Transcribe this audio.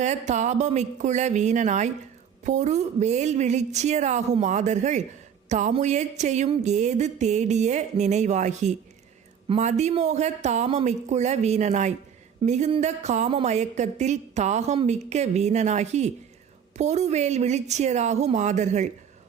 தாபமிக்குள வீணனாய் பொரு வேல்விழிச்சியராகு மாதர்கள் தாமுயற்செய்யும் ஏது தேடிய நினைவாகி. மதிமோக தாமமிக்குள வீணனாய் மிகுந்த காம மயக்கத்தில் தாகம் மிக்க வீணனாகி பொறுவேல் விழிச்சியராகு மாதர்கள்.